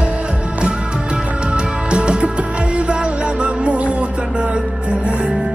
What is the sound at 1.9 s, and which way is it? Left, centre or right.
Music, right.